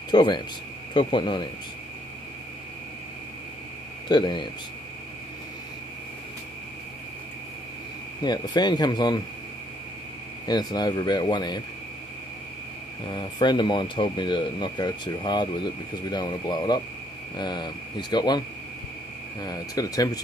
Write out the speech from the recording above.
12 amps, 12.9 amps, 13 amps. Now the fan comes on anything over about 1 amp. A friend of mine told me to not go too hard with it because we don't want to blow it up. He's got one. It's got a temperature